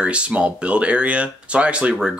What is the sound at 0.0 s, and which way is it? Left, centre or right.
Speech, right.